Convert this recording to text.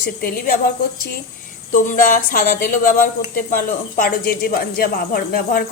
তেলই ব্যবহার করছি, তোমরা সাদা তেলও ব্যবহার করতে পারো, যে যে যা ব্যবহার।